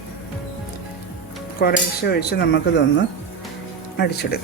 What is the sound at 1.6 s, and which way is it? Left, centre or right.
Cutlery, centre.